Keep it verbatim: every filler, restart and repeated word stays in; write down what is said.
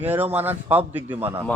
মেয়েরও মানান, সব দিক দিয়ে মানান।